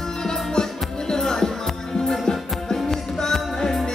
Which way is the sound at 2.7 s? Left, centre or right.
Centre.